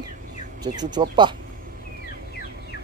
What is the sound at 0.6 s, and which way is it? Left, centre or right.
Speech, centre.